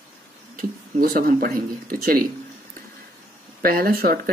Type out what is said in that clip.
ठीक, वो सब हम पढ़ेंगे। तो चलिए, पहला शॉर्टकट।